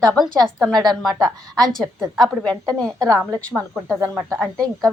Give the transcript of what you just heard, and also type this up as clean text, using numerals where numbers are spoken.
Double చేస్తున్నాడు అనమాట అని చెప్తుంది. అప్పుడు వెంటనే రామలక్ష్మి అనుకుంటుంది అనమాట, అంటే ఇంకా.